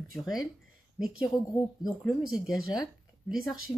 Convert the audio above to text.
Culturel, mais qui regroupe donc le musée de Gajac, les archives